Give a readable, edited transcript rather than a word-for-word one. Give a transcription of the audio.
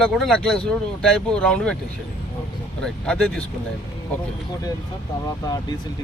కూడా necklace type round పెట్టేసేది. Right, అదే తీసుకున్నాను. ఓకే. ఇంకోటి ఏంటి సార్, తర్వాత డీసిల్టింగ్.